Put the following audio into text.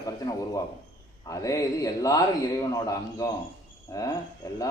பிரச்சனை உருவாகும். அதே இது எல்லாரும் இறைவனோட அங்கம், எல்லா.